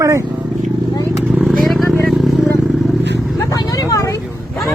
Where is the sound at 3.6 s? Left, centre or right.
Left.